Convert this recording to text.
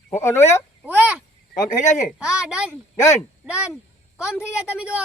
કોનો યા? ઓએ. કામ થઈ જાય છે? હા, done. Done. Done, કોમ થઈ જાય. તમે જો.